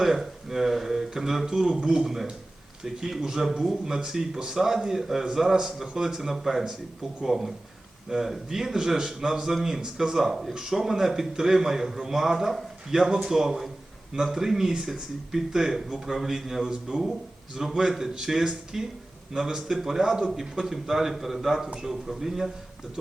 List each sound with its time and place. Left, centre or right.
0.0 s a man's voice: centre